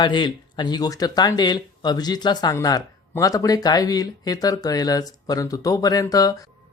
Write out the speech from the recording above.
काढेल आणि ही गोष्ट तांडेल अभिजितला सांगणार. मग आता पुढे काय होईल हे तर कळेलच, परंतु तोपर्यंत.